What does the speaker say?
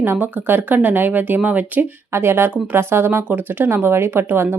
நம்ம கற்கண்டு நைவேத்தியமாக வச்சு அது எல்லாருக்கும் பிரசாதமாக கொடுத்துட்டு நம்ம வழிபட்டு வந்தோம்.